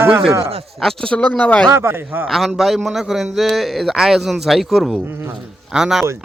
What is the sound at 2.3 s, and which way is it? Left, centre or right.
A man's voice, centre.